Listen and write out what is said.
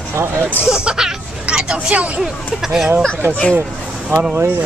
Don't show me. Hey, I don't think I see it. On the way.